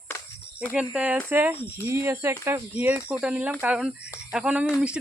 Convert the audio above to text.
এখানটায় আছে ঘি আছে, একটা ঘিয়ের কোটা নিলাম, কারণ এখন আমি মিষ্টি।